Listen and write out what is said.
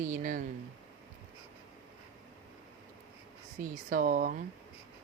41 42